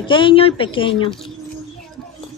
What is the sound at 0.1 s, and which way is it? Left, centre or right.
Speech, centre.